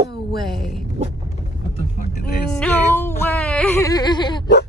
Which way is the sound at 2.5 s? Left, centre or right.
Centre.